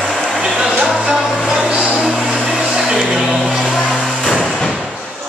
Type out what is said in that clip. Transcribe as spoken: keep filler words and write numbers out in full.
It does not sound quite as smooth as it did a second ago.